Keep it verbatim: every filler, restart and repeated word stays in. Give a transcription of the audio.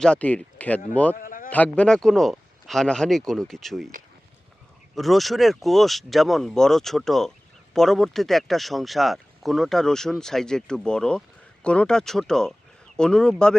জাতির খেদমত, থাকবে না কোনো হানাহানি কোনো কিছুই। রসুনের কোষ যেমন বড় ছোট, পরবর্তীতে একটা সংসার কোনোটা রসুন সাইজে একটু বড়, কোনোটা ছোট, অনুরূপভাবে।